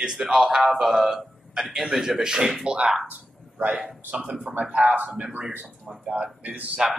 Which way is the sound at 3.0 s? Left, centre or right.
Right.